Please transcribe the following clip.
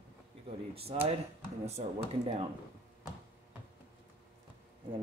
You go to each side and then start working down. And then